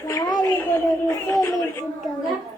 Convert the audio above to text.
மலாலி போட்டு ருசியலி போட்டாங்க.